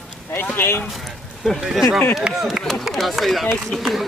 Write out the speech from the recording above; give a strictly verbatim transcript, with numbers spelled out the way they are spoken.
Nice game. Gotta say that. Nice game.